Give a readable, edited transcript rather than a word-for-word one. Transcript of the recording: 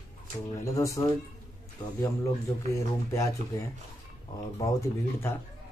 तो हेलो दोस्तों, तो अभी हम लोग जो कि रूम पे आ चुके हैं और बहुत ही भीड़ था।